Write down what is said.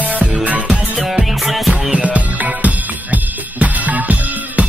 Do it faster, makes us stronger.